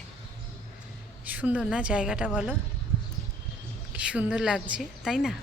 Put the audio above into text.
সুন্দর না জায়গাটা বলো, কি সুন্দর লাগছে তাই না?